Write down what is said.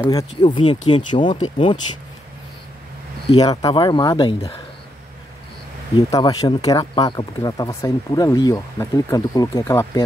Eu vim aqui anteontem, ontem, e ela tava armada ainda. E eu tava achando que era paca, porque ela tava saindo por ali, ó. Naquele canto eu coloquei aquela pedra.